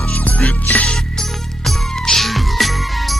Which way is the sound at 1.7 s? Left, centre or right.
Centre.